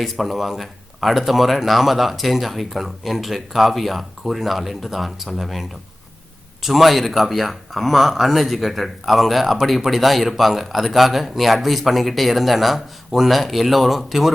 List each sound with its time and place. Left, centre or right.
0.0 s speech: centre